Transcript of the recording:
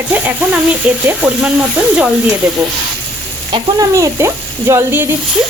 এখন আমি এতে পরিমাণ মতন জল দিয়ে দেব। এখন আমি এতে জল দিয়ে দিচ্ছি।